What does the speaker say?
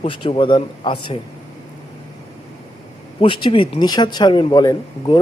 পুষ্টি উপাদান আছে। পুষ্টিবিদ নিশাত শারমিন বলেন,